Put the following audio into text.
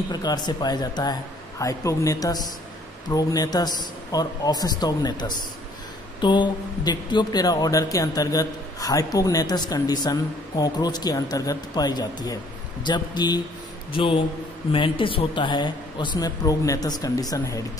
प्रकार से पाया जाता है, हाइपोग्नेथस, प्रोग्नेथस और ऑफिस्थोग्नेथस। तो डिक्टियोप्टेरा ऑर्डर के अंतर्गत हाइपोग्नेथस कंडीशन कॉकरोच के अंतर्गत पाई जाती है, जबकि जो मेंटिस होता है उसमें प्रोग्नेथस कंडीशन हेड।